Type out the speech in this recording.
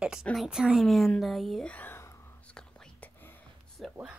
It's nighttime and yeah, it's kind of late. So.